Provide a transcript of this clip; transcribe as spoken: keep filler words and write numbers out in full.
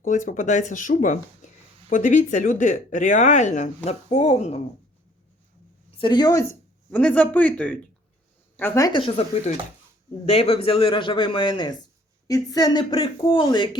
Колись попадається шуба. Подивіться, люди реально на повному. Серйозно, вони запитують. А знаєте, що запитують? Де ви взяли рожевий майонез? І це не приколи, які.